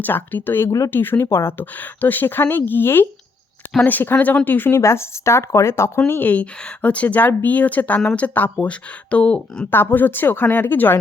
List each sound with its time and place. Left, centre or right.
0.0 s speech: left
1.5 s speech: left
6.1 s speech: left
9.7 s speech: left